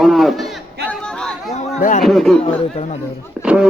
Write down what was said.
Free kick.